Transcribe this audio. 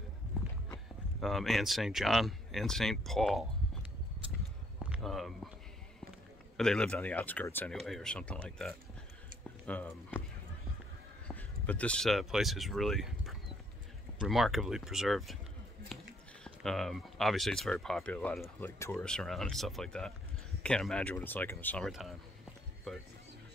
And St. John and St. Paul. Or they lived on the outskirts anyway, or something like that. But this place is really remarkably preserved. Obviously, it's very popular. A lot of like tourists around and stuff like that. Can't imagine what it's like in the summertime. But